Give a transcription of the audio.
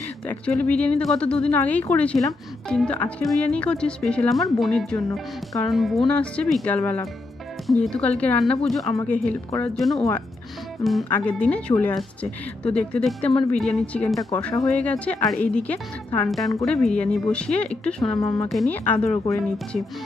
তো অ্যাকচুয়ালি বিরিয়ানি তো গত দুদিন আগেই করেছিলাম, কিন্তু আজকে বিরিয়ানি করছি স্পেশাল আমার বোনের জন্য, কারণ বোন আসছে বিকালবেলা। যেহেতু কালকে রান্না পুজো, আমাকে হেল্প করার জন্য ও আগের দিনে চলে আসছে। তো দেখতে দেখতে আমার বিরিয়ানি চিকেনটা কষা হয়ে গেছে, আর এইদিকে স্নান টান করে বিরিয়ানি বসিয়ে একটু সোনা মাম্মাকে নিয়ে আদরও করে নিচ্ছি।